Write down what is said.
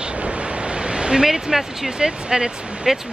We made it to Massachusetts, and it's